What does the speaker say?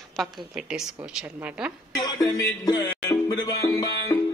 పక్కకు పెట్టేసుకోవచ్చు అనమాట.